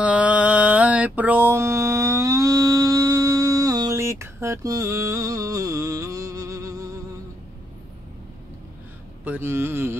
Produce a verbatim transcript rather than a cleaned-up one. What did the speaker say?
ព្រំលិខិតពិត។